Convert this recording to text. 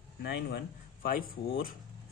9154।